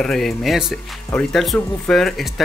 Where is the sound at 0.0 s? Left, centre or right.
Centre.